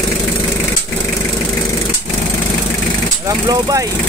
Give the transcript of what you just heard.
Walang blow by.